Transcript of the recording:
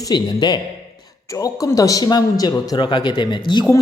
수 있는데 조금 더 심한 문제로 들어가게 되면 이.